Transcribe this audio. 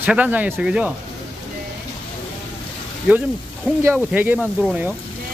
재단장했어요, 그죠? 네. 요즘 홍게하고 대게만 들어오네요. 네.